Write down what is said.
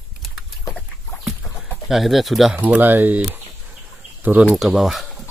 Akhirnya sudah mulai turun ke bawah.